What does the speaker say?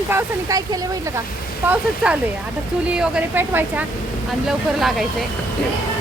पावसाने काय केलं बघितलं का? पाऊसच चालू आहे. आता चुली वगैरे पेटवायच्या आणि लवकर लागायचंय.